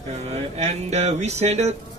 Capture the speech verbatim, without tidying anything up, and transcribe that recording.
Uh, and uh, we send a.